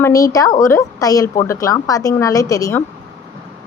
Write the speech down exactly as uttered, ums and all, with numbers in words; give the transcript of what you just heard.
நம்ம நீட்டாக ஒரு தையல் போட்டுக்கலாம். பார்த்தீங்கனாலே தெரியும்.